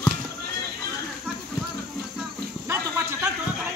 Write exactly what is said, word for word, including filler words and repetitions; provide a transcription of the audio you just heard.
Tanto, guacho, tanto, no.